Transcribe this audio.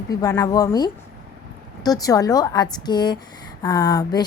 বানাবো আমি। তো চলো আজকে বেশ।